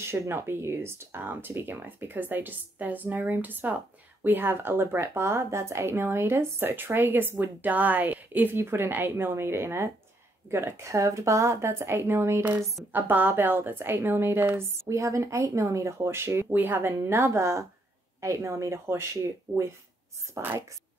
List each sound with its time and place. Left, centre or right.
0.0 s speech: right
14.9 s speech: right
17.0 s speech: right
20.4 s speech: right